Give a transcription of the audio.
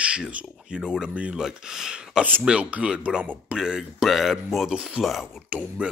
Shizzle. You know what I mean? Like, I smell good, but I'm a big, bad mother flower. Don't mess.